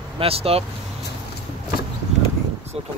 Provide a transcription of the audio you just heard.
Messed up. It's looking